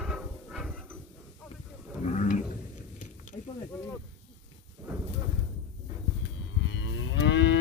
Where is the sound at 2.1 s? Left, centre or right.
Left.